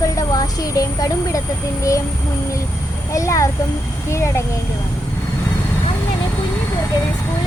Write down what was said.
വാശിയുടെയും കടുംപിടുത്തത്തിന്റെയും മുന്നിൽ എല്ലാവർക്കും കീഴടങ്ങേണ്ടി വന്നു. അങ്ങനെ കുഞ്ഞു കുറുക്കനെ സ്കൂളിൽ.